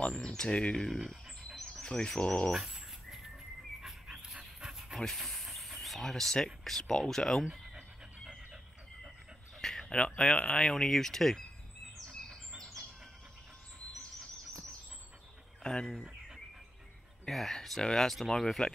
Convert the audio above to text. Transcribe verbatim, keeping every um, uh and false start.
One, two, three, four, probably five or six bottles at home. And I, I, I only use two. And yeah, so that's the my reflection.